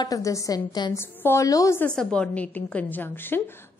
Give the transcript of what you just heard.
Of the sentence follows the subordinating conjunction.